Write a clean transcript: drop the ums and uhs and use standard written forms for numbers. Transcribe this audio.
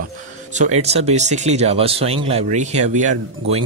So it's a basically Java Swing library. Here we are going